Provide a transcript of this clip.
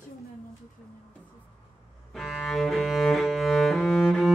On a demandé de venir aussi.